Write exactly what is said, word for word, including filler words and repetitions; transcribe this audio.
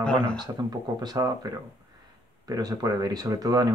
Bueno, se hace un poco pesada, pero, pero se puede ver y sobre todo a nivel